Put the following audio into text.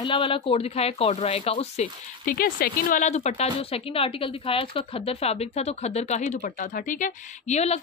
पहला वाला कोड दिखाया कॉर्डराय का उससे, ठीक है। सेकंड वाला दुपट्टा जो सेकंड आर्टिकल दिखाया उसका खद्दर फैब्रिक था, तो खद्दर का ही दुपट्टा था, ठीक है। ये वाला।